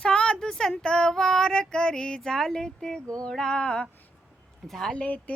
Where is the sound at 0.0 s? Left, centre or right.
Left.